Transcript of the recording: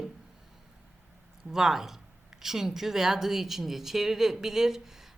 While. Çünkü veya dığı için diye çevrilebilir.